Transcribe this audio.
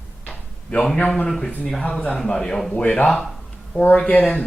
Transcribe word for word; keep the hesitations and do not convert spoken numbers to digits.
명령문은 글쓴이가 하고자 하는 말이에요. 뭐해라? Forget and.